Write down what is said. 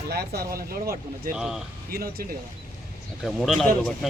Lawyer sir వాళ్ళ ఇంట్లో కూడా పట్టుకున్నా జైలు. ఈయన వచ్చిండు కదా. అక్కడ మూడో నాలుగో పట్టిన.